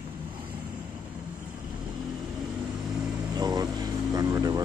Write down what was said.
А вот,